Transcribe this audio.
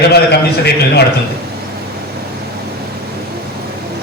హైదరాబాద్ కమిషనరేట్లో పడుతుంది.